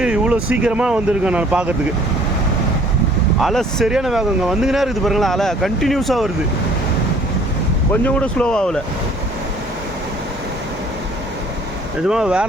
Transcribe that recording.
இவ்வளோ சீக்கிரமாக வந்திருக்கேன் நான் பார்க்கறதுக்கு. அலை சரியான வேகங்க வந்துங்கன்னே இருக்குது பாருங்களேன். அலை கண்டினியூஸாக வருது, கொஞ்சம் கூட ஸ்லோவாகல. நிஜமாக வேற.